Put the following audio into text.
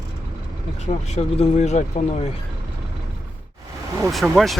Так що сейчас будем выезжать по новій. В общем, бачите,